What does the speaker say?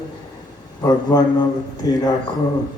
ભગવાનમાં વૃત્તિ રાખો.